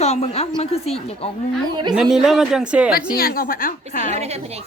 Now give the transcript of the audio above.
ส่องเบิ่งเอ้า มันคือสีอยากออกม่วง นั่นนี่แล้วมันจังแซ่บ บัดนี้ยังออกพัดเอ้า ขาว